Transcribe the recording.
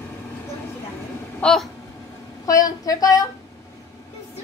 지금 시간은 과연 될까요?